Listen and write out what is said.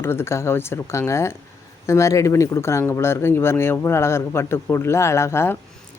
போடுறதுக்காக வச்சுருக்காங்க. இந்த மாதிரி ரெடி பண்ணி கொடுக்குறாங்க போல இருக்குது. இங்கே பாருங்கள், எவ்வளோ அழகாக இருக்குது. பட்டு கூடில் அழகாக.